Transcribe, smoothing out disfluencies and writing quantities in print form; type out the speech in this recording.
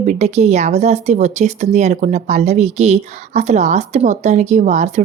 బిడ్డకి యావదాస్తి వచ్చేస్తుంది అనుకున్న పల్లవికి అసలు ఆస్తి మొత్తానికి వారసుడు.